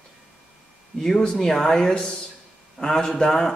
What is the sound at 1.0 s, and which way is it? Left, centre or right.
A man's voice, centre.